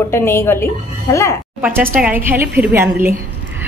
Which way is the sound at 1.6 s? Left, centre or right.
Centre.